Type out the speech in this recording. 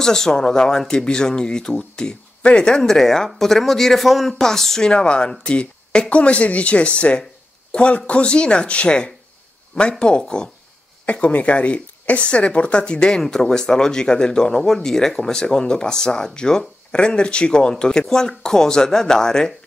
Cosa sono davanti ai bisogni di tutti? Vedete, Andrea, potremmo dire, fa un passo in avanti. È come se dicesse: qualcosina c'è, ma è poco. Ecco, miei cari, essere portati dentro questa logica del dono vuol dire, come secondo passaggio, renderci conto che qualcosa da dare.